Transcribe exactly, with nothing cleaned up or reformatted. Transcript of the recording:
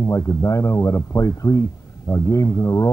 Like Edina, who had to play three uh, games in a row.